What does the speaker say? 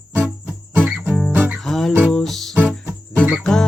Halos di.